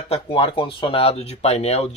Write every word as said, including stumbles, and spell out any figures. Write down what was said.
Com ar-condicionado de painel.